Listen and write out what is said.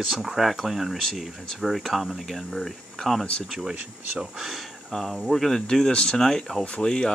Some crackling on receive. It's very common, again, very common situation. So we're going to do this tonight, hopefully.